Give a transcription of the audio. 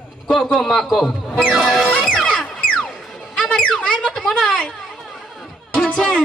কো গো মা কো। আমার কি মায়ের মতো মনে হয়? শুনছেন?